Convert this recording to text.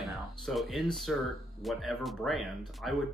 Now. So insert whatever brand. I would